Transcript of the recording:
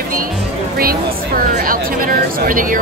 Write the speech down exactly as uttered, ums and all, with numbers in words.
Rings for altimeters, whether you're